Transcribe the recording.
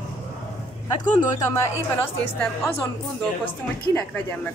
Hát gondoltam már, éppen azt néztem, azon gondolkoztam, hogy kinek vegyem meg.